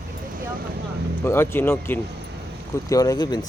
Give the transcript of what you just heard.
ก๋วยเตี๋ยวค่ะพ่อ เบิ่งเอากินลองกินก๋วยเตี๋ยวอะไรก็เป็น